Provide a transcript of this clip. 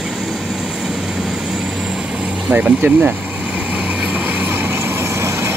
Đây bánh chín nè.